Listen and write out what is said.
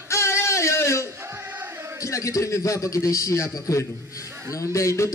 Ayoyo. Kila kitu nimevaa hapa kitaishia hapa kwenu. Naombea ndoto.